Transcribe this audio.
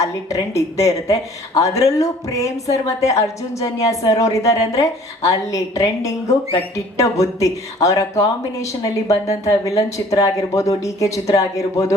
ಅಲ್ಲಿ ಟ್ರೆಂಡ್ ಇದ್ದೇ ಇರುತ್ತೆ. ಅದರಲ್ಲೂ ಪ್ರೇಮ್ ಸರ್ ಮತ್ತೆ ಅರ್ಜುನ್ ಜನ್ಯ ಸರ್ ಅವ್ರು ಇದ್ದಾರೆ ಅಂದ್ರೆ ಅಲ್ಲಿ ಟ್ರೆಂಡಿಂಗು ಕಟ್ಟಿಟ್ಟ ಬುತ್ತಿ. ಅವರ ಕಾಂಬಿನೇಷನ್ ಅಲ್ಲಿ ಬಂದಂತಹ ವಿಲನ್ ಚಿತ್ರ ಆಗಿರ್ಬೋದು, DK ಚಿತ್ರ ಆಗಿರ್ಬೋದು.